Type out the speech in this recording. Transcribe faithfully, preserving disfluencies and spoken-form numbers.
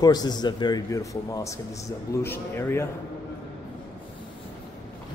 Of course, this is a very beautiful mosque, and this is a ablution area.